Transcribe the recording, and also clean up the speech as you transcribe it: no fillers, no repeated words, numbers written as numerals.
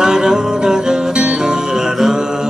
(no speech)